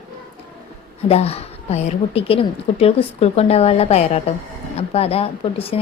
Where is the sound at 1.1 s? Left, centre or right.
Left.